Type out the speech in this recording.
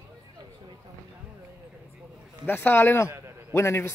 That's all, you know. We don't need to.